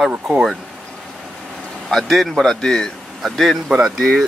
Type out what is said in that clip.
Recording. I didn't, but I did. I didn't, but I did.